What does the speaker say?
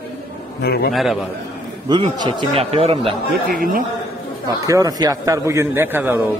Merhaba. Merhaba. Buyurun. Çekim yapıyorum da. Ne çekimi? Bakıyorum fiyatlar bugün ne kadar oldu.